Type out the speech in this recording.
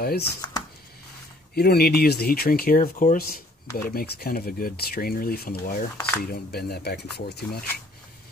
You don't need to use the heatshrink here, of course, but it makes kind of a good strain relief on the wire so you don't bend that back and forth too much.